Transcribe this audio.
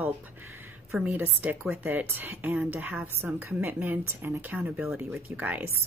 Help for me to stick with it and to have some commitment and accountability with you guys.